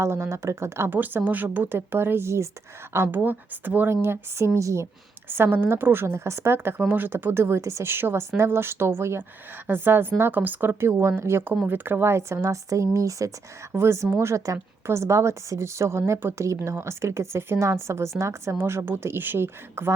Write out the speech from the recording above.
Наприклад, або ж це може бути переїзд, або створення сім'ї. Саме на напружених аспектах ви можете подивитися, що вас не влаштовує. За знаком Скорпіон, в якому відкривається в нас цей місяць, ви зможете позбавитися від всього непотрібного, оскільки це фінансовий знак, це може бути іще й